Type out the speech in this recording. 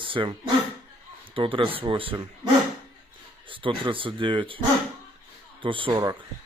7, 138, 139, 140.